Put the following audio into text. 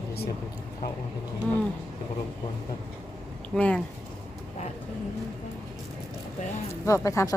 เสียไปกินข้าวพี่น้อง อืม จะบ่รบกวนกัน แม่น บอกไปทำ